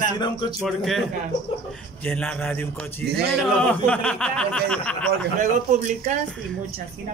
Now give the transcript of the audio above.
Un cochinero. ¿Por qué? Y en la radio un cochinero. Luego publicas y muchas.